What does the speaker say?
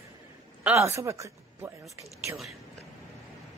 Oh, somebody clicked the button. I was gonna kill him.